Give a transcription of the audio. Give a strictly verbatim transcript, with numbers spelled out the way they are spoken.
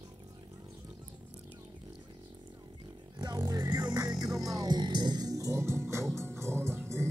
Get 'em in, get 'em out. Coca, Coca-Cola.